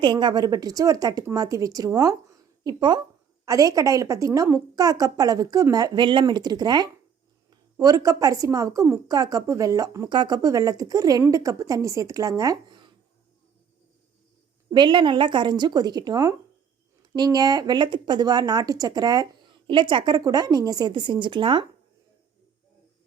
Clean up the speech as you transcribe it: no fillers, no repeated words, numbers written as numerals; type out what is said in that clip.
தேங்காய் வறுபட்டுருச்சு, ஒரு தட்டுக்கு மாற்றி வச்சுருவோம். இப்போது அதே கடாயில் பார்த்திங்கன்னா 3/4 கப் அளவுக்கு வெல்லம் எடுத்துருக்கிறேன். 1 கப் அரிசி மாவுக்கு 3/4 கப்பு வெல்லம். 3/4 கப்பு வெல்லத்துக்கு 2 கப்பு தண்ணி சேர்த்துக்கலாங்க. வெல்லம் நல்லா கரைஞ்சி கொதிக்கட்டும். நீங்கள் வெல்லத்துக்கு பொதுவாக நாட்டு சர்க்கரை இல்லை சர்க்கரை கூட நீங்கள் சேர்த்து செஞ்சுக்கலாம்.